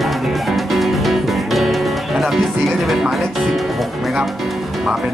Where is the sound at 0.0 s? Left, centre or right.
Centre.